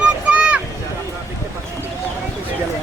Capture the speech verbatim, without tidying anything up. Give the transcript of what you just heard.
আমরা দেখতে পাচ্ছি।